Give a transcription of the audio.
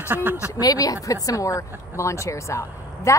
Change. Maybe I put some more lawn chairs out.